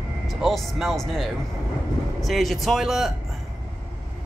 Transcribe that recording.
It all smells new. So here's your toilet.